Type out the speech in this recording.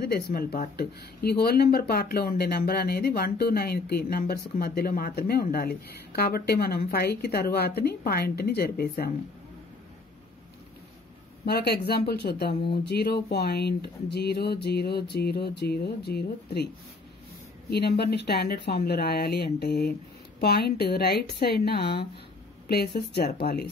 Decimal part. ఈ whole number పార్ట్లో ఉండే నెంబర్ అనేది 1 to 9కి నెంబర్స్కి మధ్యలో మాత్రమే ఉండాలి. కాబట్టి మనం 5కి తరువాతని పాయింట్ని జరిపేశాము. మరొక ఎగ్జాంపుల్ చూద్దాము. 0.000003 ఈ నెంబర్ని స్టాండర్డ్ ఫామ్లో రాయాలి అంటే పాయింట్ రైట్ సైడ్న ప్లేసెస్ జరపాలి.